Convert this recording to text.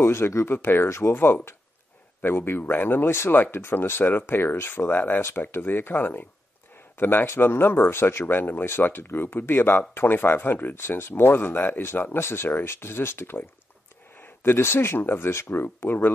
A group of payers will vote. They will be randomly selected from the set of payers for that aspect of the economy. The maximum number of such a randomly selected group would be about 2,500, since more than that is not necessary statistically. The decision of this group will rely